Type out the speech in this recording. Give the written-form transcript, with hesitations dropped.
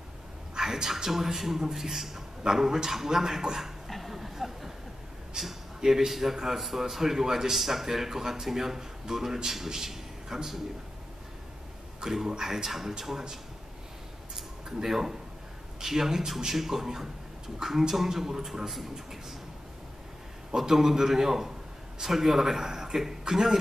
아예 작정을 하시는 분들이 있어요. 나는 오늘 자고야 말 거야. 예배 시작해서 설교가 이제 시작될 것 같으면 눈을 지그시 감습니다. 그리고 아예 잠을 청하죠. 근데요, 기왕에 조실 거면 좀 긍정적으로 졸았으면 좋겠어요. 어떤 분들은요, 설교하다가 이렇게 그냥.